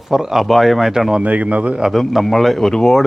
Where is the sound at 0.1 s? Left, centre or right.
Centre.